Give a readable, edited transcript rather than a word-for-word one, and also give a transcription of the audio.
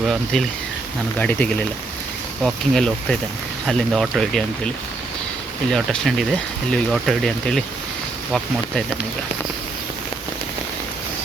ಅಂತೇಳಿ ನಾನು ಗಾಡಿ ತೆಗಿಲಿಲ್ಲ, ವಾಕಿಂಗಲ್ಲಿ ಹೋಗ್ತಾ ಇದ್ದೇನೆ. ಅಲ್ಲಿಂದ ಆಟೋ ಹಿಡಿ ಅಂತೇಳಿ, ಇಲ್ಲಿ ಆಟೋ ಸ್ಟ್ಯಾಂಡ್ ಇದೆ, ಇಲ್ಲಿ ಹೋಗಿ ಆಟೋ ಹಿಡಿ ಅಂತೇಳಿ ವಾಕ್ ಮಾಡ್ತಾ ಇದ್ದೇನೆ ಈಗ.